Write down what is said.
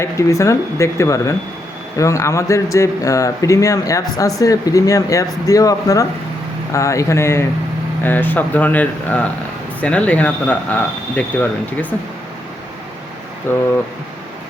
TV channel দেখতে পারবেন। এবং আমাদের যে প্রিমিয়াম অ্যাপস আছে, প্রিমিয়াম অ্যাপস দিয়েও আপনারা এখানে সব ধরনের চ্যানেল এখানে আপনারা দেখতে পারবেন, ঠিক আছে? তো।